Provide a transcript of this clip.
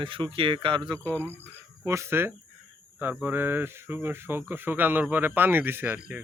শুকিয়ে কার্যক্রম করছে, তারপরে শুকানোর পরে পানি দিছে আর কি।